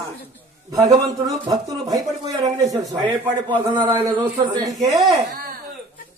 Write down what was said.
భగవంతుడు భక్తులు భయపడిపోయారు వెంకటేశ్వర స్వామి. భయపడిపోతున్నారు ఆయన చూస్తుంటే. అందుకే.